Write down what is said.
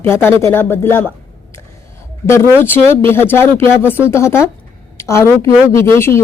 આપ્યા હતા અને તેના બદલામાં દરરોજ 2000 રૂપિયા વસૂલતા હતા. આરોપીઓ વિદેશી.